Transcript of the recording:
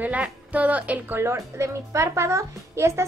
Todo el color de mi párpado y esta